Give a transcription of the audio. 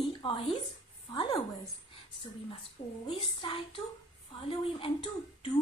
are his followers. So we must always try to follow him and to do